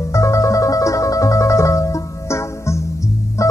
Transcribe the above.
(no speech)